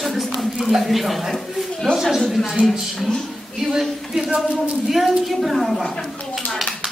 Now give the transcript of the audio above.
Wystąpienie Biedronek. Proszę, żeby dzieci biły Biedronkom wielkie brawa.